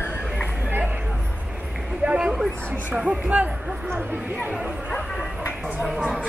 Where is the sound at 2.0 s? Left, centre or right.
Centre.